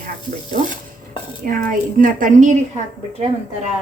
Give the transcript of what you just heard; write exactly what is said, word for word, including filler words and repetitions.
ಹಾಕಿಬಿಟ್ಟು ಇದನ್ನ ತಣ್ಣೀರಿಗೆ ಹಾಕಿಬಿಟ್ರೆ ಒಂಥರ.